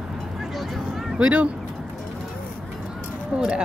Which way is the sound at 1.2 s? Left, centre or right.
Right.